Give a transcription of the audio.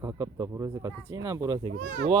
가깝다. 보라색 같아. 진한 보라색이다. 우와.